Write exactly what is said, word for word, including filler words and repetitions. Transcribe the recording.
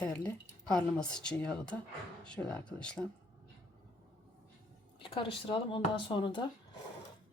Yeterli. Parlaması için yağı da. Şöyle arkadaşlar. Bir karıştıralım. Ondan sonra da.